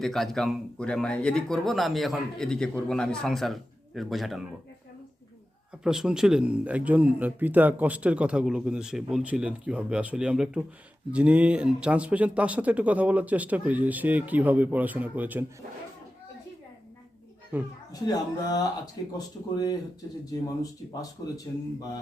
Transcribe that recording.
কাজ কাম করে মানে এদিক করবো না, আমি এখন এদিকে করবো না, আমি সংসারের বোঝা টানবো। আপনারা শুনছিলেন একজন পিতা কষ্টের কথাগুলো কিন্তু সে বলছিলেন কিভাবে। আসলে আমরা একটু যিনি চান্স পেয়েছেন তার সাথে একটু কথা বলার চেষ্টা করি যে সে কিভাবে পড়াশোনা করেছেন। আসলে আমরা আজকে কষ্ট করে হচ্ছে যে যে মানুষটি পাস করেছেন বা।